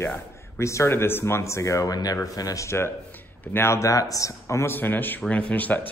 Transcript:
Yeah, we started this months ago and never finished it. But now that's almost finished. We're gonna finish that.